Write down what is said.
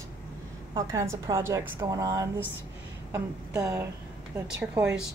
All kinds of projects going on. This the turquoise